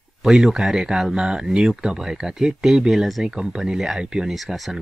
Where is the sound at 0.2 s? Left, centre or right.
Centre.